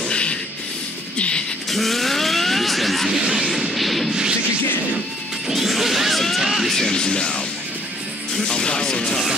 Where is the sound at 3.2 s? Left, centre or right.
Centre.